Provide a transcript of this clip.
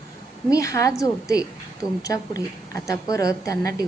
मी हात जोडते तुमच्यापुढे, आता परत त्यांना.